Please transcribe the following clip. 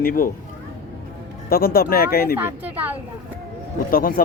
নিব, তখন তো আপনি একাই নিবেন। সাবজেক্ট আলাদা। ও তখন।